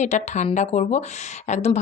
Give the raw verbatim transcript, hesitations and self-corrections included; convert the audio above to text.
এটা ঠান্ডা করব একদম।